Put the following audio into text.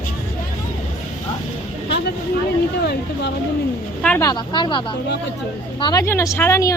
নিতে পারি, তোর বাবার জন্য নিয়ে। কার বাবা? কার বাবা? বাবার জন্য সাদা নিও।